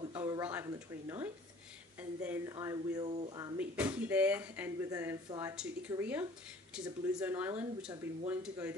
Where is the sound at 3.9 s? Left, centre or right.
Centre.